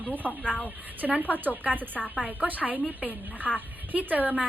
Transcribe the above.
รู้ของเรา ฉะนั้นพอจบการศึกษาไปก็ใช้ไม่เป็นนะคะ ที่เจอมา